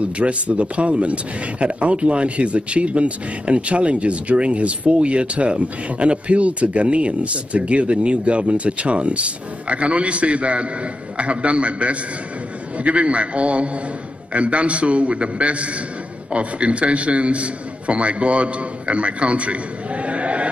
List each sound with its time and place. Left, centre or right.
0.0 s a man's voice: right